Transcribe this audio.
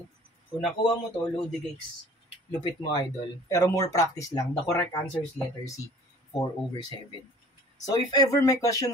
Kung nakuha mo to, Lodi Cakes, lupit mo, idol. Pero more practice lang. The correct answer is letter C, 4 over 7. So if ever may question